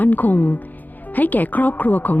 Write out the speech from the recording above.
มั่นคง ให้แก่ครอบครัวของ